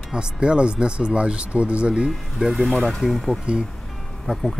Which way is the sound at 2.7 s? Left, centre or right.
Centre.